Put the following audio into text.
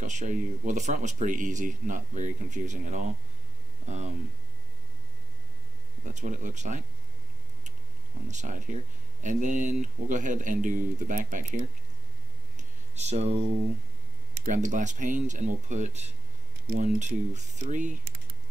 I'll show you. Well, the front was pretty easy, not very confusing at all. That's what it looks like on the side here. And then we'll go ahead and do the back here. So grab the glass panes and we'll put 1, 2, 3.